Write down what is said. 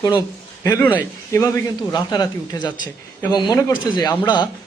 কোনো ভ্যালু নাই, এভাবে কিন্তু রাতারাতি উঠে যাচ্ছে এবং মনে করছে যে আমরা